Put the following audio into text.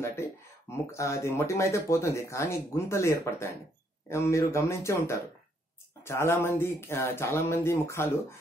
అంటే అది మొటిమ అయితే పోతుంది, కానీ గుంతలు ఏర్పడతాయండి. మీరు గమనించే ఉంటారు, చాలా మంది ముఖాలు.